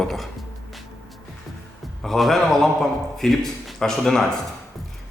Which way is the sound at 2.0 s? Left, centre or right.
Centre.